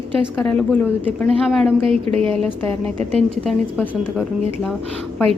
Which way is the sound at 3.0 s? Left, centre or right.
Centre.